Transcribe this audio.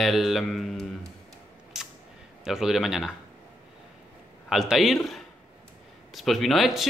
Ya os lo diré mañana. Altair. Después vino Ezio.